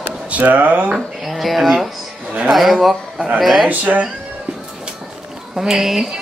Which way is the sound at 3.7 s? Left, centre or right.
Right.